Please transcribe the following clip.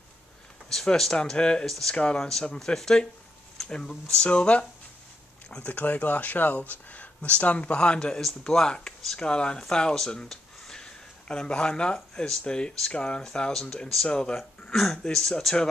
This first stand here is the Skyline 750 in silver with the clear glass shelves. And the stand behind it is the black Skyline 1000, and then behind that is the Skyline 1000 in silver. These are two of